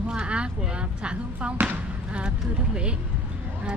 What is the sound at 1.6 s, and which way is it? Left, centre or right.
Speech, right.